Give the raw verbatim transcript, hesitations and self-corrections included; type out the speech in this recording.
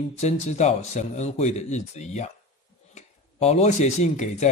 真知道神恩惠的日子一样。保罗写信给在。